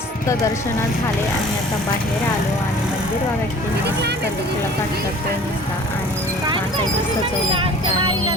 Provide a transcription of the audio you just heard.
मस्त दर्शन झाले आणि आता बाहेर आलो आणि मंदिर बघा किती मस्त लखलखाट करतोय नुसता आणि छानपैकी सजवलं आणि.